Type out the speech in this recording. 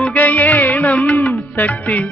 പുകയേണം ശക്തി.